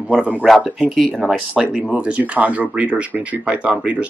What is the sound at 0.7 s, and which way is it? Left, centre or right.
Speech, centre.